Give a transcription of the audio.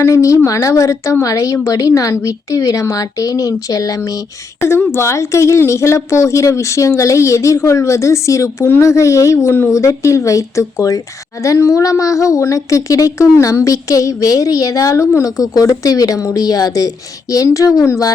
நீ மன வருத்தம் அடையும்படி நான் விட்டு விட மாட்டேன் என் செல்லமே. எப்பொழுதும் வாழ்க்கையில் நிகழப்போகிற விஷயங்களை எதிர்கொள்வது சிறு புன்னகையை உன் உதட்டில் வைத்துக்கொள். அதன் மூலமாக உனக்கு கிடைக்கும் நம்பிக்கை வேறு எதாலும் உனக்கு கொடுத்துவிட முடியாது என்ற உன்.